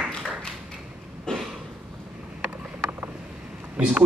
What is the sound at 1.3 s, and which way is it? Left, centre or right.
Cough, centre.